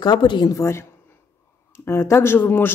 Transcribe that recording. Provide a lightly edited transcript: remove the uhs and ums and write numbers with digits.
Декабрь, январь. Также вы можете